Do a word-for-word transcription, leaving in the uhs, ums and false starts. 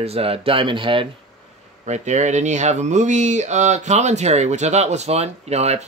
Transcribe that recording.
There's a Diamondhead right there. And then you have a movie uh, commentary, which I thought was fun. You know, I